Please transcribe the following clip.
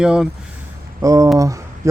어,